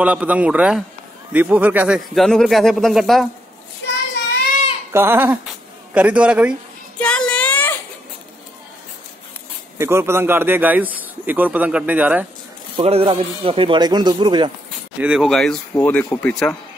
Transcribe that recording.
वाला पतंग उड़ रहा है। दीपू फिर कैसे, जानू फिर कैसे पतंग कटा? कहाँ करी दोबारा करी। चले। एक और पतंग काट दिया गाइस, एक और पतंग कटने जा रहा है। पकड़ इधर आके रखे, पकड़ एक मिनट, रुक जा। ये देखो गाइस, वो देखो पीछा।